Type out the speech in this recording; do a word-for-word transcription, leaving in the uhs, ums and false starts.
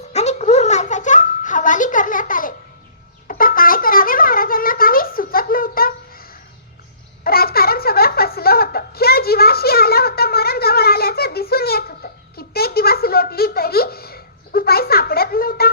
आणि क्रूर माणसाच्या हवाली करण्यात आले. आता काय करावे महाराजांना काही सुचत नव्हतं. राजकारण सगळं फसलं होतं. खेळ जीवाशी आला होता. मरण जवळ आल्याचं दिसून येत होतं. कित्येक दिवस लोटली तरी उपाय सापडत नव्हता.